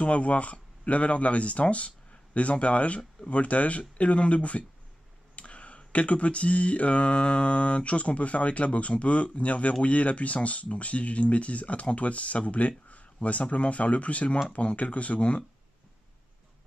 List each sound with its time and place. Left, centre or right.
0.0 s speech: left